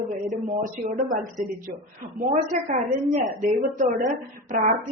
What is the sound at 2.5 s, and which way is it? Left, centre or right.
Speech, right.